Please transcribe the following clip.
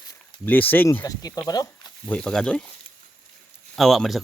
Blessing. Keeper pa daw. Buhi pa kadyo eh. Awa man sa.